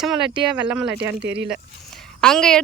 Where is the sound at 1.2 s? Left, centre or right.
Right.